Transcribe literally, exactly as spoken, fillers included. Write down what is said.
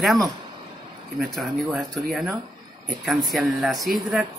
Esperamos que nuestros amigos asturianos escancian la sidra.